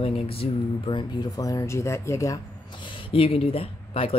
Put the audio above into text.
Exuberant, beautiful energy that you got. You can do that by clicking.